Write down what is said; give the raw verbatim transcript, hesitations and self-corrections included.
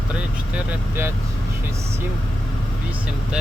Три, чотири, п'ять, шість, сім, вісім,